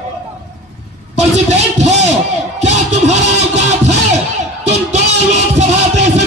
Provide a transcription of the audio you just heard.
President हो, क्या तुम्हारा औकात है? तुम दो लोकसभा दे।